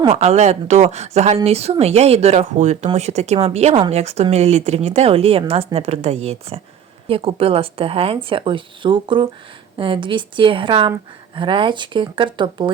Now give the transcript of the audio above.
Але до загальної суми я її дорахую, тому що таким об'ємом, як 100 мл, ніде олія в нас не продається. Я купила стегенця, ось цукру 200 грам, гречки, картоплини.